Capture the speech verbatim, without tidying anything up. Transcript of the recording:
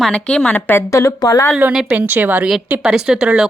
మనకి మన పెద్దలు పొలాల్లోనే పెంచేవారు. ఎట్టి పరిస్థితుల్లో.